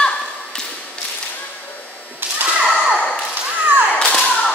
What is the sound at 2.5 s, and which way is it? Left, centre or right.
Whip, right.